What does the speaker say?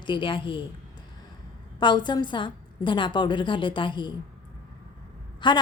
आहे. पाव चमचा धना पावडर घालत आहे. हा.